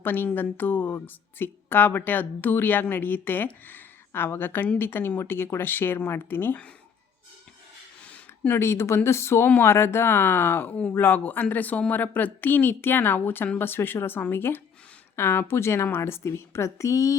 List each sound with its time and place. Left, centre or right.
0.0 s speech: left
8.4 s speech: left